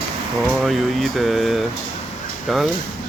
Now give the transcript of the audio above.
यो यी त कहाँ?